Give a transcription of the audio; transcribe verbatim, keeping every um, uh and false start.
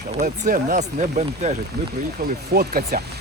Але це нас не бентежить. Ми приїхали фоткатися.